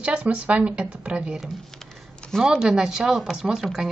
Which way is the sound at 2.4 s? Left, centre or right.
Centre.